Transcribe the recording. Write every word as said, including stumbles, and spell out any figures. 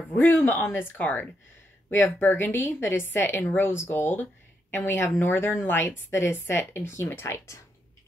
Room on this card. We have burgundy that is set in rose gold, and we have Northern Lights that is set in hematite.